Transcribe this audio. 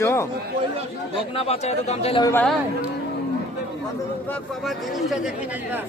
বকনা বাচ্চা এত দাম চাইলে হবে ভাই?